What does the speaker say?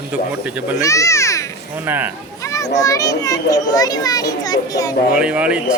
બંદૂક મોટી જબર લઈ દીધી. સોના ગોળી વાળી જ.